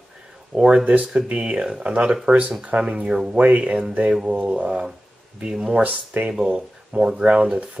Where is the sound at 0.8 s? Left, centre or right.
Right.